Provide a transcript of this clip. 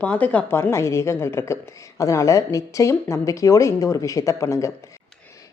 பாதுகாப்பார்னு ஐதீகங்கள் இருக்குது. அதனால் நிச்சயம் நம்பிக்கையோடு இந்த ஒரு விஷயத்தை பண்ணுங்க.